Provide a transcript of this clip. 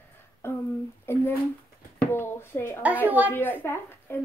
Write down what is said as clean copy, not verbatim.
And then we'll say, all right, we'll be right back. And